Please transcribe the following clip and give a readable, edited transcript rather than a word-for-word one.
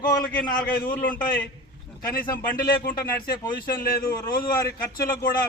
ఒక్కొక్కరికి 4-5 ఊర్లు ఉంటాయి. కనీసం బండి లేకుండా నడిచే పొజిషన్ లేదు. రోజువారీ ఖర్చులకు కూడా.